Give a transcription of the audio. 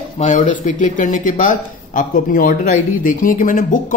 My orders पे click करने के बाद आपको अपनी ऑर्डर आईडी देखनी है कि मैंने बुक।